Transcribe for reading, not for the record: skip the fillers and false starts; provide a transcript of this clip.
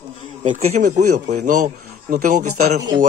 Es que me cuido, pues no tengo que estar jugando.